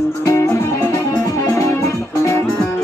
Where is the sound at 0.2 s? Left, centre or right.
Left.